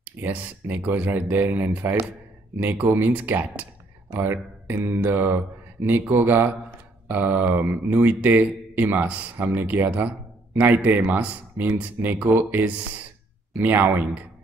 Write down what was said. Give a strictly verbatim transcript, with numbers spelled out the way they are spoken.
Yes, Neko is right there in N five. Neko means cat. और in the Neko ga um, nuite imasu हमने किया था. Naite imasu means Neko is meowing.